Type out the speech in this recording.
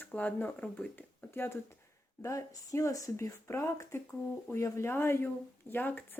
Складно робити. От я тут, да, сіла собі в практику, уявляю, як це.